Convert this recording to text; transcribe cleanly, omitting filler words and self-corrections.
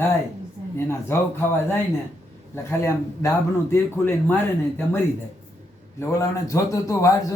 જાય, એના જવ ખાવા જાય ને એટલે ખાલી આમ ડાભનું તીરખું લઈને મારે ને ત્યાં મરી જાય. એટલે ઓલાને જોતો તો વાર.